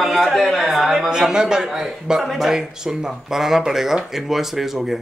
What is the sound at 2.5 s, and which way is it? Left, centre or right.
Speech, centre.